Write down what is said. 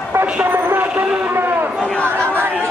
বৈষম্য না।